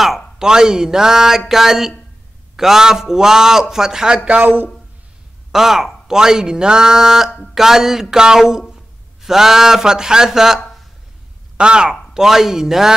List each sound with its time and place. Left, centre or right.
0.4 s a man's voice: centre
4.4 s a man's voice: right
5.5 s a man's voice: centre